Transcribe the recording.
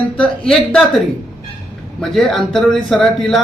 एकदा तरी म्हणजे अंतरवाली सराटीला.